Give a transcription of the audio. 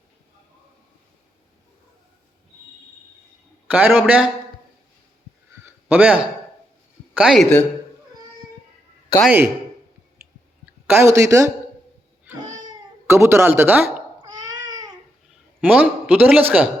काय रे बाबड्या, बाब्या, काय इथं? काय आहे? काय होतं इथं? कबूतर आलतं का? मग तू धरलंस का?